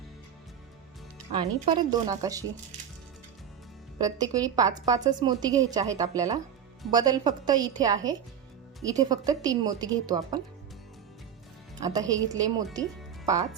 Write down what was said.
आणि परत 2 आकाशी. प्रत्येक वेळी 5-5च मोती घ्यायचे आहेत आपल्याला. बदल फक्त इथे आहे, इथे फक्त 3 मोती घेतो आपण. आता हे घेतले मोती 5.